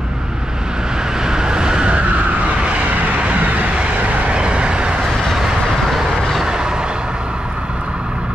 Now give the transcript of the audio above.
(no speech)